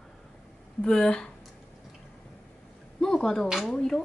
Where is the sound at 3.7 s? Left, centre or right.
Centre.